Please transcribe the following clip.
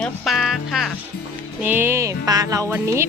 นื้อปลาค่ะ นี่ปลาเราวันนี้